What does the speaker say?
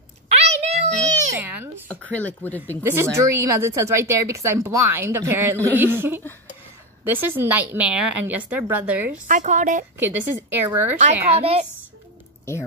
I knew it! Sans. Acrylic would have been cooler. This is Dream, as it says right there, because I'm blind, apparently. This is Nightmare, and yes, they're brothers. I called it. Okay, this is Error. I called it.